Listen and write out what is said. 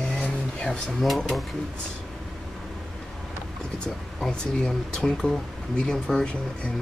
And you have some more orchids. I think it's a Oncidium Twinkle medium version and